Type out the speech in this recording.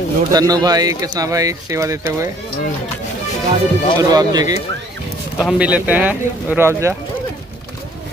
तन्नू भाई, कृष्णा भाई सेवा देते हुए रूह अफ़ज़ा की, तो हम भी लेते हैं रूह अफ़ज़ा।